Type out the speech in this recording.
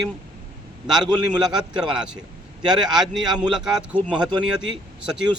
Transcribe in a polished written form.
નારગોલની મુલાકાત કરવાના છે. ત્યારે આજની આ મુલાકાત ખૂબ મહત્ત્વની હતી. સચિવ.